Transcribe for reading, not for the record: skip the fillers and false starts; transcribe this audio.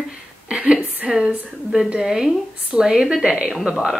And it says the day, slay the day on the bottom.